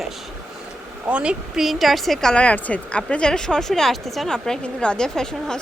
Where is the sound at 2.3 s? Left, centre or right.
Centre.